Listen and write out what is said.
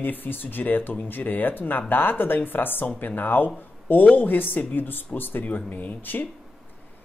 Benefício direto ou indireto, na data da infração penal ou recebidos posteriormente.